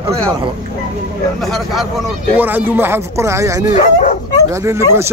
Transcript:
الف مرحبا. المحل راك عارفو نور. هو راه عنده محل في قريعه، يعني اللي بغى.